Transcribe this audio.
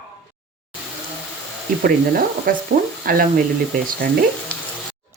ఇప్పుడు ఇందులో ఒక స్పూన్ అల్లం వెల్లుల్లి పేస్ట్ అండి.